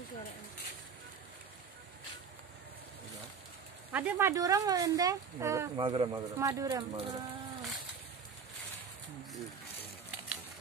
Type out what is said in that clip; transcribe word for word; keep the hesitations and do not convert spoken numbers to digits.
Ada Madura ende? Madura, Madura. Madura. Madura.